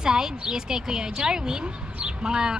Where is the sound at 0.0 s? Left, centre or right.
Right.